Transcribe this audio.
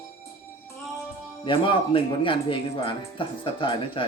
เดี๋ยวมอบหนึ่งผลงานเพลงดีกว่านะตามสไตล์นะชัย